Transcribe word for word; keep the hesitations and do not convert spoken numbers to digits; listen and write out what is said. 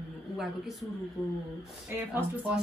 ऊ आएको कि सुरुको। ए, फर्स्ट।